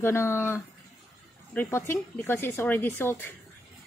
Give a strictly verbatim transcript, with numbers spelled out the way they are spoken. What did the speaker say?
Gonna repotting because it's already sold.